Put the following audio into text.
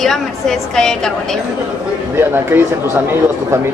Mercedes Calle Carbonero. Diana, ¿qué dicen tus amigos, tu familia?